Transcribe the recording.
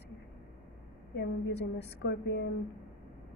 Yeah, I'm going to be using the Scorpion.